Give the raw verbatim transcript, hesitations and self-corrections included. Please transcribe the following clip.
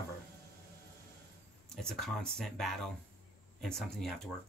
It's a constant battle and something you have to work.